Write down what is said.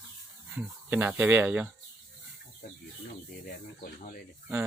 จะหนาแพ้ๆอยู่ ก็บีบนมดีแลนมันกลนเฮาเลยเด้